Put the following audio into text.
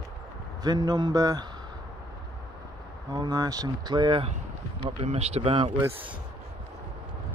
VIN number, all nice and clear, not been messed about with.